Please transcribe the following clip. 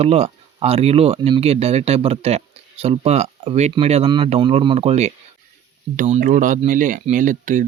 ಆ ರೀಲು ನಿಮಗೆ ಡೈರೆಕ್ಟಾಗಿ ಬರುತ್ತೆ. ಸ್ವಲ್ಪ ವೇಟ್ ಮಾಡಿ, ಅದನ್ನು ಡೌನ್ಲೋಡ್ ಮಾಡ್ಕೊಳ್ಳಿ. ಡೌನ್ಲೋಡ್ ಆದಮೇಲೆ ಮೇಲೆ ತ್ರೀ.